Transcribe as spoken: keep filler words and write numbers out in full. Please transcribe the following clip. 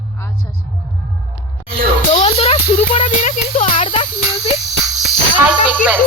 আচ্ছা আচ্ছা। তো বন্ধুরা, শুরু করে দিলে কিন্তু আরদাস music. High frequency.